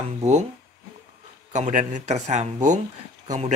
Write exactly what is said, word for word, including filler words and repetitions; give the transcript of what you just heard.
Kemudian ini tersambung, kemudian.